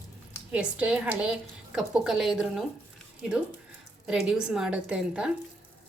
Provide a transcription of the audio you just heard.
ಎಷ್ಟೇ ಹಳೆ ಕಪ್ಪು ಕಲೆ ಇದ್ರೂ ಇದು ರೆಡ್ಯೂಸ್ ಮಾಡುತ್ತೆ ಅಂತ.